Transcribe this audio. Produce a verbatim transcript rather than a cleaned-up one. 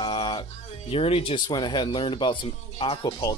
Uh, Yerney just went ahead and learned about some aquaculture.